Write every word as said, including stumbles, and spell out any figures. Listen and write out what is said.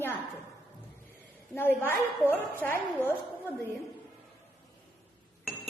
М'яти. Наливаю поруч чайну ложку води.